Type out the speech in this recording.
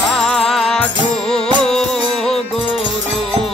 সাধু গুরু।